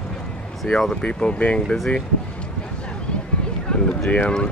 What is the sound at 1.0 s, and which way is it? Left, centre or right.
Speech, left.